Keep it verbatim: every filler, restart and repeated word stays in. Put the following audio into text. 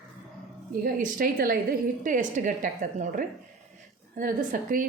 ಈಗ ಇಷ್ಟೈತಲ್ಲ ಇದು ಹಿಟ್ಟು ಎಷ್ಟು ಗಟ್ಟಿ ಆಗ್ತೈತೆ ನೋಡಿರಿ. ಅಂದರೆ ಅದು ಸಕ್ಕರೆ.